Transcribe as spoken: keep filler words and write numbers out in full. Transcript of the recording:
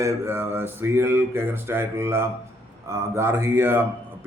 സ്ത്രീകൾക്ക് എഗൻസ്റ്റായിട്ടുള്ള ഗാർഹിക.